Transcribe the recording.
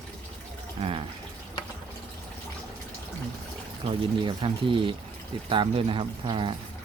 ก็ยินดีกับท่านที่ติดตามด้วยนะครับ ถ้า